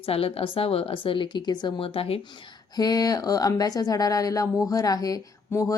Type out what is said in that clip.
चालत असावं असं लेखिकेचं मत आहे. हे आंब्याच्या झाडाला आलेला मोहर आहे. मोहर.